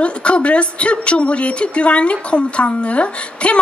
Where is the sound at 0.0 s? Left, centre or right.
Left.